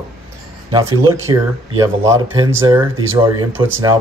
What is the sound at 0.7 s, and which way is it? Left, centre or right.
Speech, centre.